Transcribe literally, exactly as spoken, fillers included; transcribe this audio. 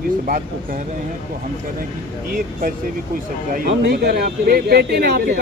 इस बात को कह रहे हैं तो हम कह रहे हैं कि एक पैसे भी कोई सच्चाई हम नहीं कह रहे हैं, आपके बे, बेटे ने आपके।